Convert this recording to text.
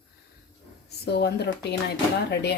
So ಒಂದು ರೊಟ್ಟಿ ಏನಾಯ್ತಲ್ಲ, ready.